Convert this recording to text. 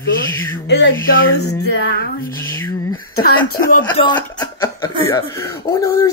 It like goes down. Time to abduct. Yeah. Oh no, there's